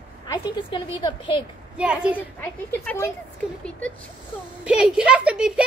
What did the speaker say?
I think it's gonna be the pig. Yeah, I think it's gonna be the chicken. Pig. It has to be pig.